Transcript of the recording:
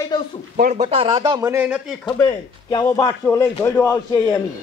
દઉં છું. પણ બટા રાધા, મને નથી ખબર કે આવો બાટલો લઈને ધોડ્યો આવશે એમ.